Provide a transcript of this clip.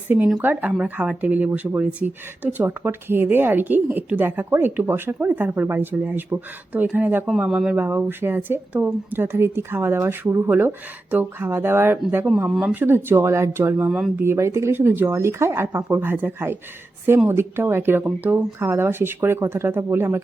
Menu card, আমরা খাবার টেবিলে বসে পড়েছি। তো চটপট খেয়ে দিয়ে আর কি একটু দেখা করে একটু বসা করে তারপর বাড়ি চলে আসবো। তো এখানে দেখো মামামের বাবা বসে আছে। তো যথারীতি খাওয়া দাওয়া শুরু হলো। তো খাওয়া দাওয়ার দেখো মাম্মাম শুধু জল আর জল, মামাম বিয়ে বাড়িতে গেলে শুধু জলই খায় আর পাঁপড় ভাজা খায়, সেম ওদিকটাও একই রকম। তো খাওয়া দাওয়া শেষ করে কথা টথা বলে আমরা।